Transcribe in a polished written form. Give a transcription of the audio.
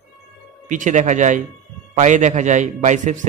পিঠে দেখা যায়, পায়ে দেখা যায়, বাইসেপসে।